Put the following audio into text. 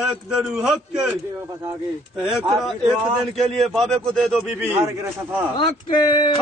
एक दड़ू हक के। एक दिन के लिए बाबे को दे दो बीबी। हक।